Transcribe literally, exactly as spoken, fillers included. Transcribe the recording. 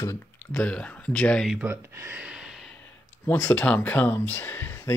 The, the J, but once the time comes,